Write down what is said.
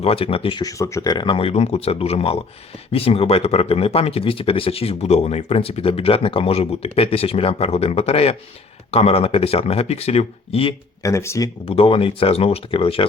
20 на 1604. На мою думку, це дуже мало. 8 ГБ оперативної пам'яті, 256 вбудованої. В принципі, для бюджетника може бути. 5000 мАч батарея, камера на 50 мегапікселів і NFC вбудований. Це знову ж таки величезна.